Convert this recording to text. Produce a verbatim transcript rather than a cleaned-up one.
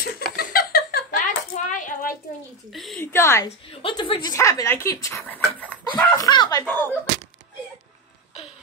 That's why I like doing YouTube. Guys, what the frick just happened? I keep... Ow, my ball!